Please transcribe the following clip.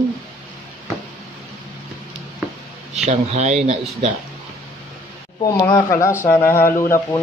Shanghai na isda. Po mga kalasa, nahalo na po.